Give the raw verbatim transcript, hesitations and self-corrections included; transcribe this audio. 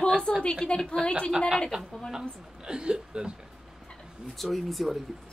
放送でいきなりパンイチになられても困りますもんね。確かに。ちょい見せはできる。